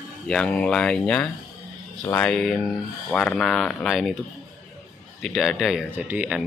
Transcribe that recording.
Yang lainnya selain warna lain itu tidak ada ya. Jadi